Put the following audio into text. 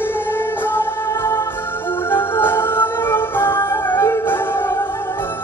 Un amore romantico.